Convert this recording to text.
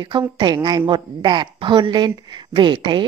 Không thể ngày một đẹp hơn lên. Vì thế.